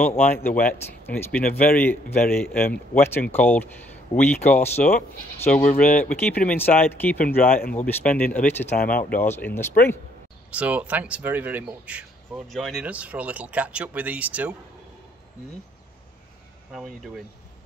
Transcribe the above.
Like the wet, and it's been a very, very wet and cold week or so. So we're keeping them inside, keep them dry, and we'll be spending a bit of time outdoors in the spring. So thanks very, very much for joining us for a little catch up with these two. How are you doing?